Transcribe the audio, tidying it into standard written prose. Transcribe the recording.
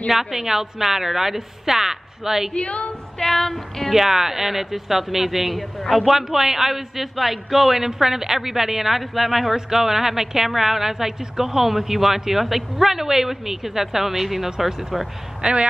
Nothing else mattered. I just sat like heels down and yeah, and it just felt amazing. At one point I was just like going in front of everybody and I just let my horse go and I had my camera out and I was like, just go home if you want to. I was like, run away with me, because that's how amazing those horses were. Anyway,